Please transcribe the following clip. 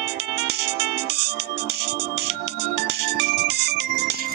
(no speech)